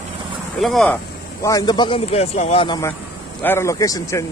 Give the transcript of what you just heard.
இல்லைங்கோ வா, இந்த பக்கம் வந்து பேசலாம் வா, நம்ம வேற லொகேஷன் சேஞ்ச்.